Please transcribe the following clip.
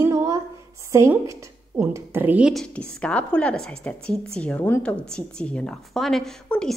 Minor senkt und dreht die Scapula, das heißt, er zieht sie hier runter und zieht sie hier nach vorne und ist